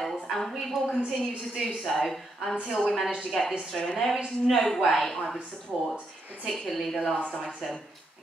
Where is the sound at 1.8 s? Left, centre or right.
Centre.